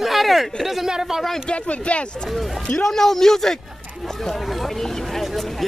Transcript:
Matter. It doesn't matter if I rhyme best with best. You don't know music.